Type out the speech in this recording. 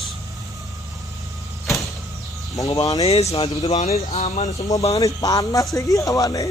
Monggo Bang Anis, maju betul Bang Anis, aman semua Bang Anis, panas iki awane.